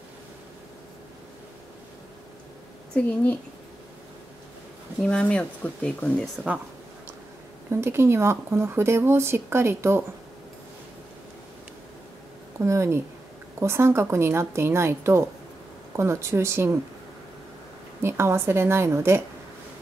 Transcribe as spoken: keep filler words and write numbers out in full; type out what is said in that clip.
次ににまいめを作っていくんですが、基本的にはこの筆をしっかりとこのようにこう三角になっていないとこの中心に合わせれないので。